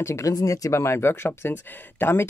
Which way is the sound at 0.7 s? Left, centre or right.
Left.